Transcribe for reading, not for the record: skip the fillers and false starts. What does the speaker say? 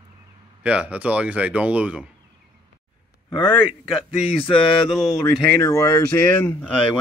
Yeah, that's all I can say. Don't lose them. All right, got these little retainer wires in. I